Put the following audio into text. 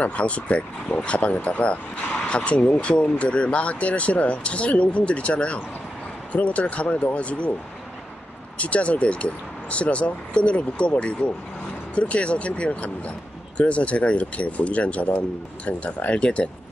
방수백, 뭐 가방에다가 각종 용품들을 막 때려 실어요. 자잘한 용품들 있잖아요. 그런 것들을 가방에 넣어가지고 뒷좌석에 이렇게 실어서 끈으로 묶어버리고 그렇게 해서 캠핑을 갑니다. 그래서 제가 이렇게 뭐 이런저런 다니다가 알게 된.